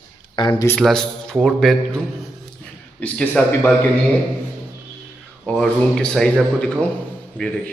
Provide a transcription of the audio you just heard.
And this last fourth bedroom, इसके साथ भी बालकनी है। और रूम के साइज आपको दिखाऊं, ये देखिए।